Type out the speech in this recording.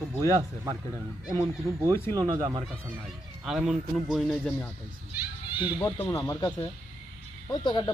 বই আছে মার্কেটের মধ্যে, এমন কোনো বই ছিল না যে আমার কাছে নাই, আর এমন কোনো বই নাই যে আমি হাতাইছি। কিন্তু বর্তমানে আমার কাছে হয়তো একটা।